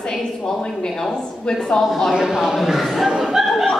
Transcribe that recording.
Say swallowing nails would solve all your problems.